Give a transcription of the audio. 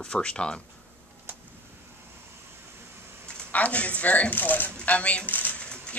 First time. I think it's very important. I mean,